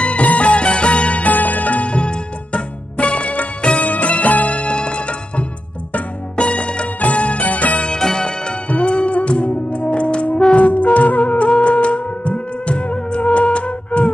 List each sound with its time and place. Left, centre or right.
0.0 s music: left
1.9 s music: left
7.8 s music: centre
10.6 s music: left